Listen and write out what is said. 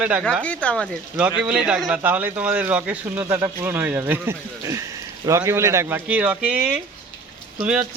ডাকবা। Rocky তো আমাদের। Rocky বলেই ডাকবা, তাহলেই তোমাদের রকির শূন্যতাটা পূরণ হয়ে যাবে। রকি বলে ডাকবা। কি রকি, তুমি হচ্ছে।